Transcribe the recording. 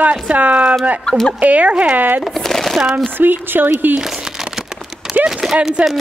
Got some Airheads, some sweet chili heat chips, and some